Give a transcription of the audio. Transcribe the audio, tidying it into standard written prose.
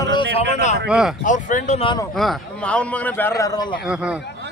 ಸೋಮಣ್ಣ. ಅವ್ರ ಫ್ರೆಂಡು ನಾನು. ನಮ್ಮ ಮಾವನ್ ಮಗನೇ, ಬೇರೆ ಯಾರು ಅಲ್ಲ. ಹಾಂ ಹಾಂ.